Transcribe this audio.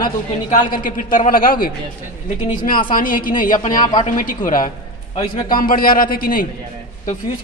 तो उसको निकाल करके फिर तरवा लगाओगे, लेकिन इसमें आसानी है कि नहीं, अपने आप ऑटोमेटिक हो रहा है। और इसमें काम बढ़ जा रहा था कि नहीं, तो फ्यूज।